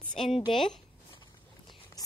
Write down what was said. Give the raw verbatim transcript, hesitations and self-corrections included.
In there.